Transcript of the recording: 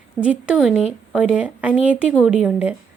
ജിത്തുവിന് ഒരു അനിയത്തി കൂടിയുണ്ട്.